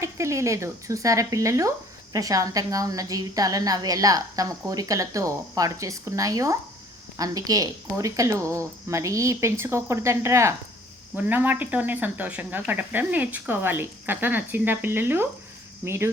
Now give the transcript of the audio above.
తెలియలేదు. చూసారా పిల్లలు, ప్రశాంతంగా ఉన్న జీవితాలను అవి ఎలా తమ కోరికలతో పాడు చేసుకున్నాయో. అందుకే కోరికలు మరీ పెంచుకోకూడదండ్రా. ఉన్న వాటితోనే సంతోషంగా గడపడం నేర్చుకోవాలి. కథ నచ్చిందా పిల్లలు? మీరు?